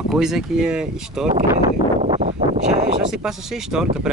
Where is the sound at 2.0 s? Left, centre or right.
Right.